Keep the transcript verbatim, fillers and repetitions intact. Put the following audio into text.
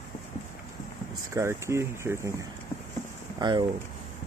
Esse cara aqui, deixa eu ver quem que é. Ah, é o...